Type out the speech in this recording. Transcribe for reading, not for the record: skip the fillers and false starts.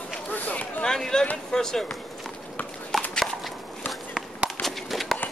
9-11, first server.